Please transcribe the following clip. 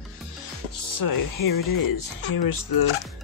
So here it is. Here is the